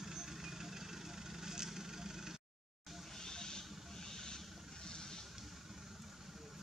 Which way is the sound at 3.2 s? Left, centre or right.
Left.